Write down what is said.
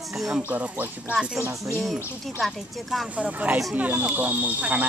काम करऽ पड़ै छै। काटै छियै, कुट्टी काटै छियै, काम करऽ पड़ै छै। खाइ पियैमे कम खाना।